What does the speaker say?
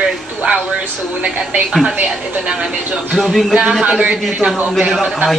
2 hours. So, nag-antay pa kami at ito na nga medyo Grabe, ang ganda niya talaga dito, no? Ang ganda ng